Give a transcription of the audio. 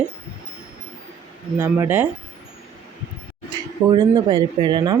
നമ്മുടെ ഉഴുന്ന് പരിപ്പിടണം.